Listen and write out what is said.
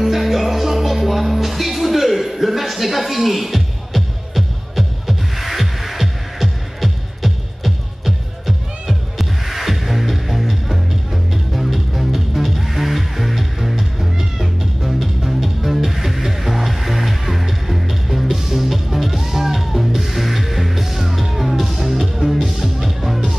D'accord, j'en prends trois. Dites-vous deux, le match n'est pas fini.